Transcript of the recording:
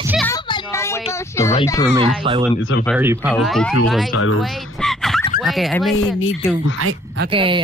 No, wait. The right to remain silent is a very powerful tool, Untitled. Wait, Okay, I may need to. Okay.